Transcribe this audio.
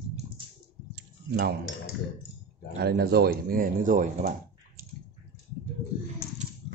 Nòng. À, đây là rồi, miếng này miếng rồi các bạn.